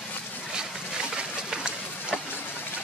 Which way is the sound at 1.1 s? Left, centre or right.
Right.